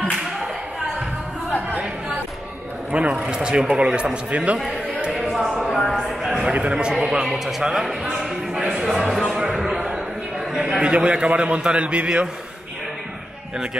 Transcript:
Bueno, esto ha sido un poco lo que estamos haciendo. Aquí tenemos un poco la muchachada. Y yo voy a acabar de montar el vídeo en el que